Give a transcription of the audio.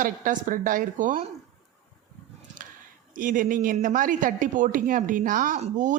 கரெக்டாக ஸ்ப்ரெட் ஆகிருக்கும். இது நீங்கள் இந்த மாதிரி தட்டி போட்டிங்க அப்படின்னா பூரி.